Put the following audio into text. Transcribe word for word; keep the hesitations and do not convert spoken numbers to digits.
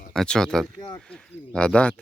А чо та? А да?